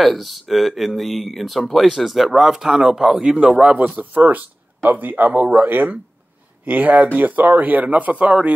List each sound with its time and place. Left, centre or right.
0.0 s speech: centre; by 8.5 s right